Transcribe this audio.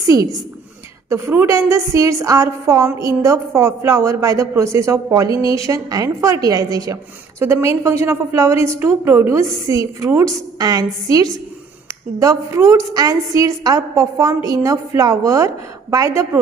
Seeds. The fruit and the seeds are formed in the flower by the process of pollination and fertilization. So the main function of a flower is to produce fruits and seeds. The fruits and seeds are performed in a flower by the